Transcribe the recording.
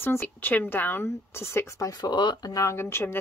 This one's trimmed down to 6x4, and now I'm going to trim this.